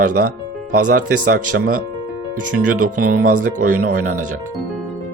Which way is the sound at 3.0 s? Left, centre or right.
Right.